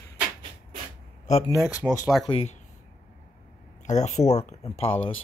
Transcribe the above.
Up next, most likely, I got 4 Impalas.